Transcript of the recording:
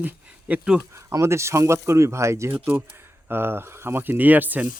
একটু আমাদের সংবাদকর্মী ভাই যেহেতু আমাকে নিয়ে আসছেন।